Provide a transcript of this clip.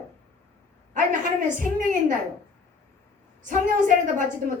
아니면 하나님의 생명이 있나요? 성령 세례도 받지도 못해.